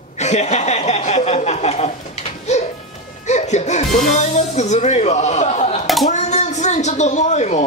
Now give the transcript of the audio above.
いや、このアイマスクずるいわ。これですでにちょっとおもろいもん。